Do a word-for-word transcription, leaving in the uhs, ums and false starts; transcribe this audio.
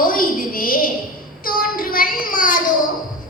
இதுவே தோன்றுவன் மாதோ.